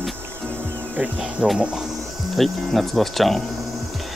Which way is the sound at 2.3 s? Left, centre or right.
Centre.